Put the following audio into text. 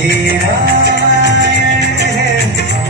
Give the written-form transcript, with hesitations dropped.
Ramayana.